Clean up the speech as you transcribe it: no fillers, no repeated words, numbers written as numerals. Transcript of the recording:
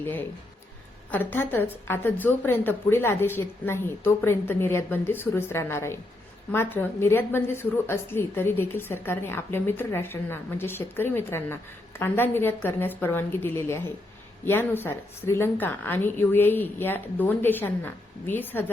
आहे. अर्थातच आता जोपर्यंत पुढील आदेश येत नाही तोपर्यंत निर्यात बंदी सुरूच राहणार आहे. मात्र निर्यात बंदी सुरू असली तरी देखील सरकारने आपल्या मित्र राष्ट्रांना म्हणजे शेतकरी मित्रांना कांदा निर्यात करण्यास परवानगी दिलेली आहे. यानुसार श्रीलंका आणि UAE या दोन देशांना 20,000.